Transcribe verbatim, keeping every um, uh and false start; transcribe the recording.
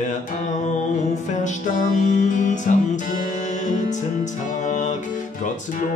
Er auferstand am dritten Tag, Gott.